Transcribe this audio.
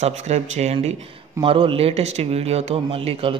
Subscribe చేయండి. మరో latest వీడియోతో మళ్ళీ కలుద్దాం.